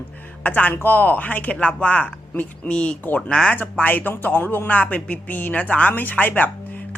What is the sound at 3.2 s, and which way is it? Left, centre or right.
Speech, centre.